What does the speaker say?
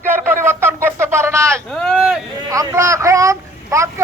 পরিবর্তন করতে পারে নাই। আমরা এখন ভাগ্য।